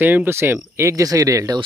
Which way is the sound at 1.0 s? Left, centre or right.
Right.